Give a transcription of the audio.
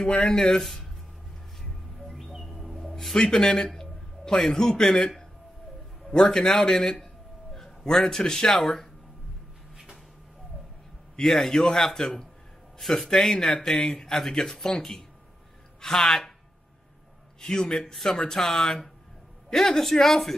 Wearing this, sleeping in it, playing hoop in it, working out in it, wearing it to the shower. Yeah, you'll have to sustain that thing as it gets funky. Hot, humid, summertime. Yeah, that's your outfit.